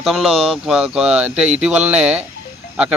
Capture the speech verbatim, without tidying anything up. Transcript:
గతంలో కొ- కొ- అంటే ఇటీవలనే అక్కడ.